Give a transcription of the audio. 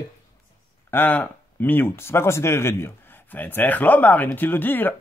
un miout. C'est pas considéré réduire. Inutile de dire.